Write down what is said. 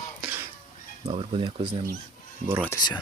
Добре, будемо якось з ним боротися.